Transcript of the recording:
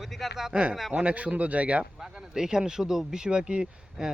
হ্যাঁ, অনেক সুন্দর জায়গা। তো এখানে শুধু বেশিরভাগই।